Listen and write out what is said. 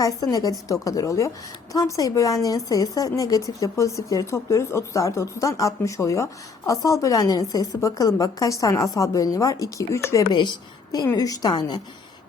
Kaçsa negatif de o kadar oluyor. Tam sayı bölenlerin sayısı negatifle pozitifleri topluyoruz. 30 artı 30'dan 60 oluyor. Asal bölenlerin sayısı bakalım bak kaç tane asal böleni var? 2, 3 ve 5. Değil mi? 3 tane.